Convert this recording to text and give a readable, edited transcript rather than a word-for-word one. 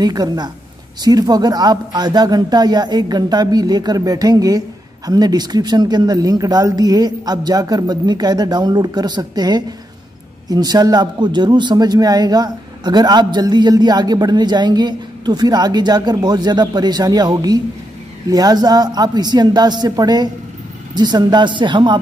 नहीं करना। सिर्फ अगर आप आधा घंटा या एक घंटा भी लेकर बैठेंगे, हमने डिस्क्रिप्शन के अंदर लिंक डाल दी है, आप जाकर मदनी कायदा डाउनलोड कर सकते हैं। इंशाअल्लाह आपको ज़रूर समझ में आएगा। अगर आप जल्दी जल्दी आगे बढ़ने जाएंगे तो फिर आगे जाकर बहुत ज़्यादा परेशानियां होगी। लिहाजा आप इसी अंदाज से पढ़े जिस अंदाज से हम आप।